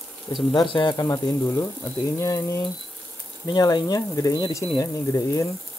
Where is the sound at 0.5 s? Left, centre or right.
Left.